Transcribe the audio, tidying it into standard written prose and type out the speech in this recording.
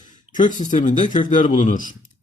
Kök sisteminde kökler bulunur.